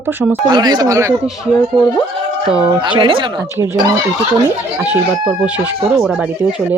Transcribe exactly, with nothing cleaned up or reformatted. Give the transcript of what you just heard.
সমস্ত ভিডিও তোমাদের সাথে শেয়ার করব। তো চলো, আজকের জন্য এটুকুনি। আশীর্বাদ পর্ব শেষ করে ওরা বাড়িতেও চলে।